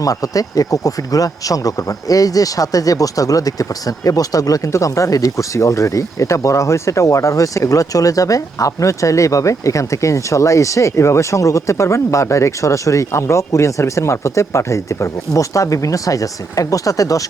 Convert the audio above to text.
মারফতে এই কোকোপিটগুলো সংগ্রহ করবেন। এই যে সাথে যে বস্তাগুলো দেখতে পাচ্ছেন, এই বস্তাগুলো কিন্তু আমরা রেডি করছি অলরেডি। এটা ভরা হয়েছে, এটা অর্ডার হয়েছে, এগুলো চলে যাবে। আপনিও চাইলে এভাবে এখান থেকে ইনশাল্লাহ এসে এভাবে সংগ্রহ করতে পারবেন বা ডাইরেক্ট সরাসরি আমরাও কুরিয়ান সার্ভিসের মারফতে পাঠিয়ে দিতে পারবো। বস্তা বিভিন্ন সাইজ আছে, এক বস্তাতে 10